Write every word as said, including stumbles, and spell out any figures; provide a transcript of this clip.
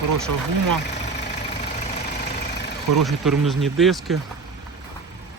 Хороша гума, хороші тормозні диски.